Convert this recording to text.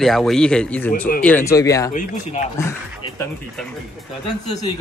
里啊，唯一可以一人坐一边啊。唯一不行啊，也登体登体。对，但这是一个。